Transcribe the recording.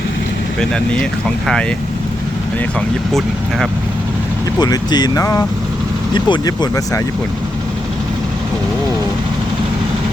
เป็นอันนี้ของไทย อันนี้ของญี่ปุ่นนะครับ ญี่ปุ่นหรือจีนเนาะ ญี่ปุ่น ญี่ปุ่นภาษาญี่ปุ่น โอ้โห